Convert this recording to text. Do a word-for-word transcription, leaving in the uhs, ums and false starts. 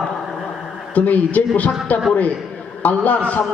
তুমি যে পোশাকটা পরে আল্লাহর সামনে।